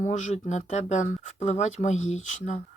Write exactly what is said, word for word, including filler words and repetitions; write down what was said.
Можуть на тебе впливати магічно.